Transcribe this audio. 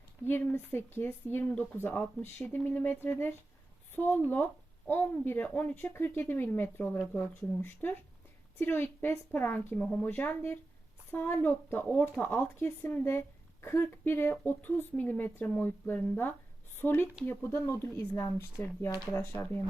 28, 29'a 67 mm'dir. Sol lob 11'e 13'e 47 mm olarak ölçülmüştür. Tiroid bez parankimi homojendir. Sağ lobda orta alt kesimde 41'e 30 mm boyutlarında solid yapıda nodül izlenmiştir diye arkadaşlar benim.